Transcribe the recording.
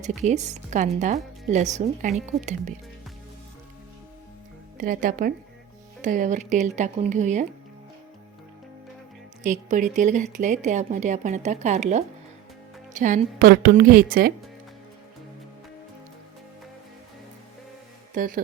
किस, कांदा, लसूण आणि कोथिंबीर. तर आता आपण तव्यावर तेल टाकून घेऊया. एक पळी तेल घातलं आहे, त्यामध्ये आपण आता कारलं छान परतून घ्यायचं आहे. तर.